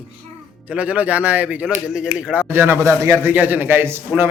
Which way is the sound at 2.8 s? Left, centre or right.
Right.